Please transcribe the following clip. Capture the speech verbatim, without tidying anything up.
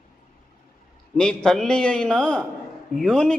నీ తల్లి అయిన యూని.